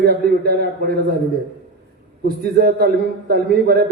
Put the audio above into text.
आपली विटा आणि आटपाडीला झालेली आहे. कुस्तीचं तालमी बऱ्यापैकी.